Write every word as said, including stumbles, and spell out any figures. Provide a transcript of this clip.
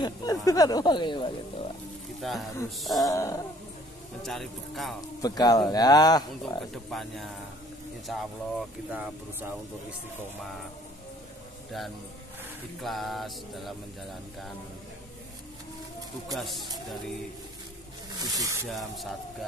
Bukan uang ya, Pak, gitu, Pak. Kita harus mencari bekal. Bekal ya. Untuk kedepannya. Insya Allah kita berusaha untuk istiqomah dan ikhlas dalam menjalankan tugas dari Pusjam Satgas.